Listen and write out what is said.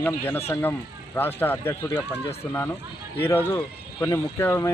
జనసంఘం రాష్ట్ర అధ్యక్షుడిగా పనిచేస్తున్నాను. ఈరోజు కొన్ని ముఖ్యమైన